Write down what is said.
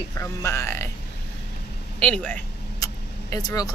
From my, anyway, it's real close.